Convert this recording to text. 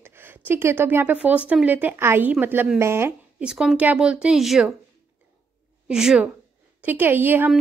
ठीक है, तो अब यहाँ पे फर्स्ट हम लेते हैं आई, मतलब मैं, इसको हम क्या बोलते हैं? Je, je। ठीक है, ये हम।